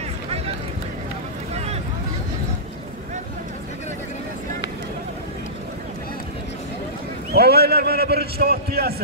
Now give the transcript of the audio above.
Og'aylar, mana birinchi tovoq tuyasi.